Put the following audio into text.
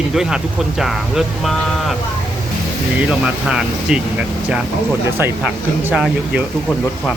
ด้วยหาทุกคนจ๋าเลิศมาก นี้เรามาทานจริงนะจ๊ะทุกคนจะใส่ผักขึ้นช่ายเยอะๆทุกคนลดความ